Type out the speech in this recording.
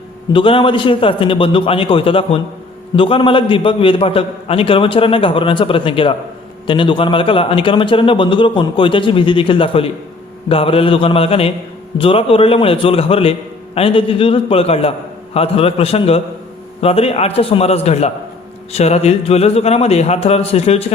दुकानामध्ये शिरताच त्यांनी बंदूक आणि कोयता दाखवून दुकान मालक दीपक वेदपाठक आणि कर्मचाऱ्यांना घाबरवण्याचा प्रयत्न केला. त्यांनी दुकान मालकाला आणि कर्मचाऱ्यांना बंदूक रोखून कोयत्याची भीती देखील दाखवली. घाबरलेल्या दुकान मालकाने जोरात ओरडल्यामुळे चोर घाबरले आणि ते तिथूनच पळ काढला. हा थरारक प्रसंग रात्री 8च्या सुमारास घडला. शहरातील ज्वेलर्स दुकानामध्ये हा थरार सीसीटीव्ही.